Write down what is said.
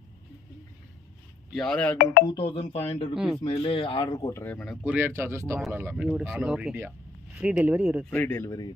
ಯಾರೇ ಆಗಲಿ ₹2500 ಮೇಲೆ ಆರ್ಡರ್ ಕೊಟ್ರೆ madam, courier charges ತಗೊಳ್ಳಲ್ಲ madam. All over India. Free delivery ಇರುತ್ತೆ. Free delivery.